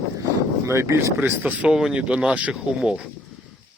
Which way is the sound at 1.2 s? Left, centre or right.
Centre.